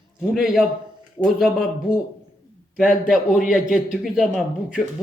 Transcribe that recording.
Bunu yap. O zaman bu belde oraya gittiği zaman bu.